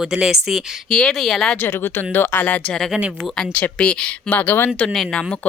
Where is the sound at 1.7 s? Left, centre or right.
Left.